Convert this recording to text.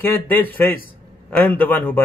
At this face. I am the one who.